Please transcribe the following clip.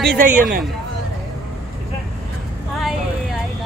भी सही है मैम।